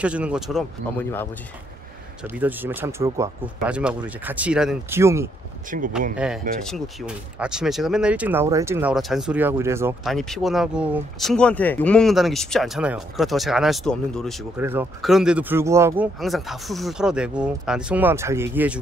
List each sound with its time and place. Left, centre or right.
0.0 s speech: centre
2.2 s speech: centre
5.7 s speech: right
6.1 s speech: centre